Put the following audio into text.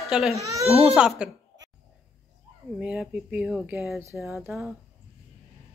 चलो मुंह साफ करो। मेरा पीपी हो गया है ज़्यादा।